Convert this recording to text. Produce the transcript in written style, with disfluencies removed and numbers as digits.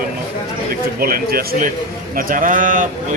জন্য একটু বলেন যে আসলে যারা।